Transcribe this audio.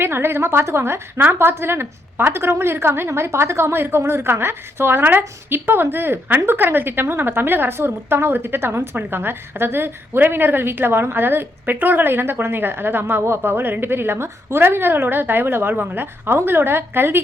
நல்ல விதமாக பார்த்துக்குவாங்க. நான் பார்த்ததுல பார்த்துக்கிறவங்களும் இருக்காங்க, இந்த மாதிரி பார்த்துக்காம இருக்கவங்களும் இருக்காங்க. ஸோ அதனால் இப்போ வந்து அன்புக்கரங்கள் திட்டம்னு நம்ம தமிழக அரசு ஒரு முத்தான ஒரு திட்டத்தை அனௌன்ஸ் பண்ணியிருக்காங்க. அதாவது உறவினர்கள் வீட்டில் வாழும், அதாவது பெற்றோர்களை இழந்த குழந்தைகள், அதாவது அம்மாவோ அப்பாவோ இல்லை ரெண்டு பேர் இல்லாமல் உறவினர்களோட தயவில் வாழ்வாங்கல்ல, அவங்களோட கல்வி.